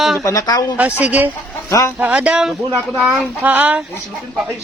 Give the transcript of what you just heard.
Panakaw. Oh, sige. Ha? Oo, dong. Mabuna ko na ang. Oo. Ay, silupin pa. Ay,